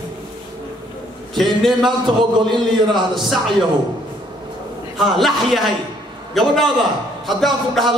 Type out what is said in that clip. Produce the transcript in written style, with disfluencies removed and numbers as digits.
Keennee maanta ogol in la yidhaahdo sacyahow ha lax yahay gabadhaada haddaan ku dhaha?